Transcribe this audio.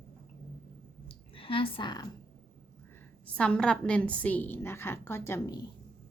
53สำหรับเด่น4นะคะก็จะมี